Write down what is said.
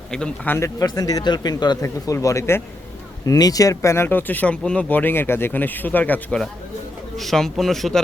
একদম 100% digital print করা থাকবে ফুল বডিতে। নিচের প্যানেলটা হচ্ছে সম্পূর্ণ বোর্ডিংয়ের কাজ, এখানে সুতার কাজ করা, সম্পূর্ণ সুতার।